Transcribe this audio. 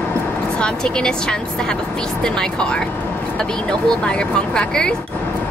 So I'm taking this chance to have a feast in my car. I've eaten a whole bag of prawn crackers.